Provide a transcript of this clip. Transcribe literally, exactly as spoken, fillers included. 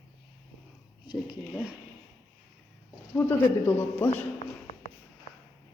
Bu şekilde. Burada da bir dolap var.